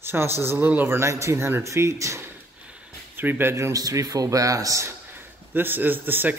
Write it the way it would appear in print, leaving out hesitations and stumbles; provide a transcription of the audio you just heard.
This house is a little over 1,900 feet, 3 bedrooms, 3 full baths. This is the second.